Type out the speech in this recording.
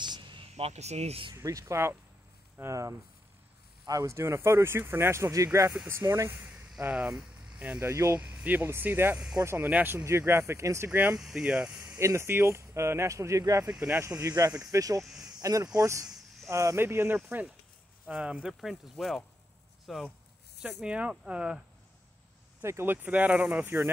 Moccasins, breechclout. I was doing a photo shoot for National Geographic this morning, and you'll be able to see that, of course, on the National Geographic Instagram, the In the Field National Geographic, the National Geographic Official, and then, of course, maybe in their print as well. So check me out. Take a look for that. I don't know if you're a